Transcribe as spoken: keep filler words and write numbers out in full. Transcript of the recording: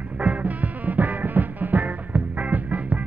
(no speech)